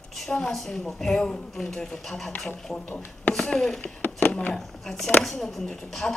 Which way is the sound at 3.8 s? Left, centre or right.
Left.